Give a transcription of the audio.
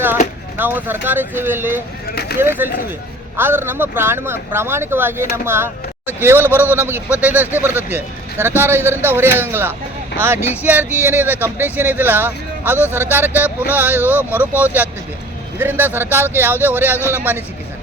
ನಾವು ಸರ್ಕಾರಿ ಸೇವೆಯಲ್ಲಿ ಸೇವೆ ಸಲ್ಲಿಸೀವಿ. ಆದ್ರೆ ನಮ್ಮ ಪ್ರಾಮಾಣಿಕವಾಗಿ ನಮ್ಮ ಕೇವಲ ಬರೋದು ನಮಗೆ 25 ಅಷ್ಟೇ ಬರ್ತೈತಿ. ಸರ್ಕಾರ ಇದರಿಂದ ಹೊರೆ ಆಗಂಗಿಲ್ಲ. ಆ DCRG ಏನಿದೆ, ಕಂಪ್ಟೇಷನ್ ಇದೆಯಲ್ಲ, ಅದು ಸರ್ಕಾರಕ್ಕೆ ಪುನಃ ಇದು ಮರುಪಾವತಿ ಆಗ್ತೈತಿ. ಇದರಿಂದ ಸರ್ಕಾರಕ್ಕೆ ಯಾವುದೇ ಹೊರೆ ಆಗಲ್ಲ ನಮ್ಮ ಅನಿಸಿಕೆ ಸರ್.